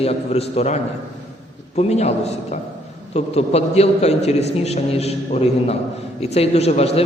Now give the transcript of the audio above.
Як в ресторані. Помінялося, так? Тобто подделка інтересніша, ніж оригінал. І це є дуже важливо.